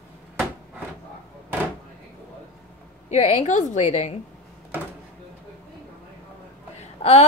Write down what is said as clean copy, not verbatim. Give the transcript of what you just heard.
Your ankle's bleeding.